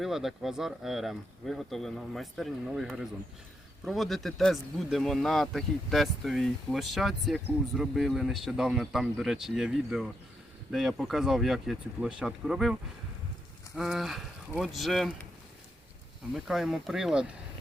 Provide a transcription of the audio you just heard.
Прилада Квазар АРМ, виготовленого в майстерні "Новий горизонт". Проводити тест будемо на такій тестовій площадці, яку зробили нещодавно. Там, до речі, є відео, де я показав, як я цю площадку робив. Отже, вмикаємо прилад.